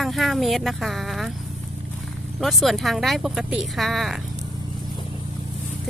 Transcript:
าง 5 เมตรนะคะ รถสวนทางได้ปกติค่ะ